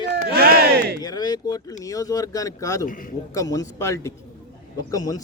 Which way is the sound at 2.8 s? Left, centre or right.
Left.